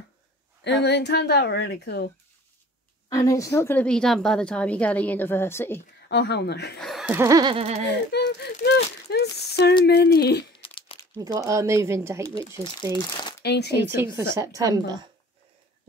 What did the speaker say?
And it turned out really cool. And it's not going to be done by the time you go to university. Oh, hell no. No, there's so many. We got our moving date, which is the 18th of September.